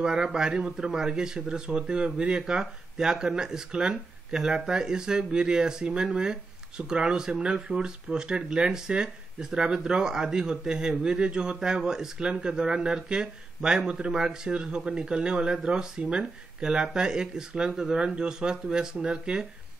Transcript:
द्वारा बाहरी मूत्र मार्गीय क्षेत्र से होते हुए वीर्य का त्याग करना स्खलन कहलाता है। इस वीर्य या सीमेन में शुक्राणु, seminal fluids, prostate gland से स्रावित द्रव आदि होते हैं। वीर्य जो होता है वह स्खलन के दौरान नर के बाह्य मूत्र मार्ग क्षेत्र होकर निकलने वाला द्रव सीमेन कहलाता है। एक स्खलन के दौरान जो स्वस्थ वयस्क नर के